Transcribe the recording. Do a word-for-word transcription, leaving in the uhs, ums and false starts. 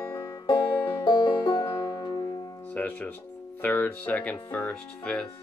So that's just third, second, first, fifth.